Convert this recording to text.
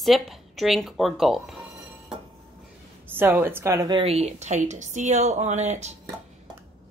Sip, drink, or gulp. So it's got a very tight seal on it.